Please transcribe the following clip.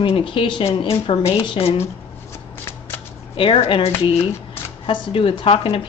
Communication, information, air energy has to do with talking to